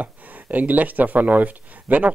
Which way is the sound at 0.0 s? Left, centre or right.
Right.